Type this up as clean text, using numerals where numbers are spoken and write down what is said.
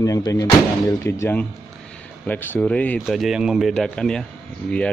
Yang pengen ambil Kijang Luxury itu aja yang membedakan ya. Dia.